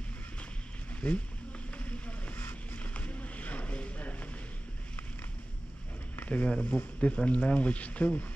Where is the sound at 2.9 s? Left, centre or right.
Left.